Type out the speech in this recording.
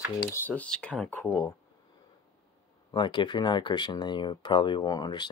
It's kind of cool. Like, if you're not a Christian, then you probably won't understand.